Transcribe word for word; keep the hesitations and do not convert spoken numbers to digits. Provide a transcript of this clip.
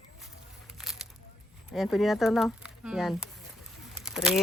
Ayan, pwede na to, no? Ayan. Three.